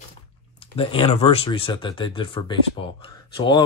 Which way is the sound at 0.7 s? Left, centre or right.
Centre.